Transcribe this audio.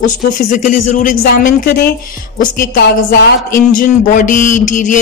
उसको फिजिकली ज़रूर एग्जामिन करें। उसके कागजात, engine, body, interior.